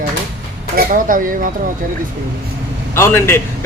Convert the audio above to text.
మరి ఆ తర్వాత ఏ మాత్రం చర్య తీసుకోలేదు. అవునండి.